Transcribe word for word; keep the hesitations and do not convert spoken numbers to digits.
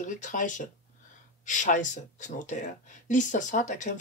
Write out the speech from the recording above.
Gekreische. Scheiße, knurrte er, ließ das hart erkämpfte